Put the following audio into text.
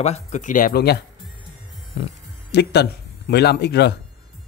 Các bác, cực kỳ đẹp luôn nha. Dixton 15XR.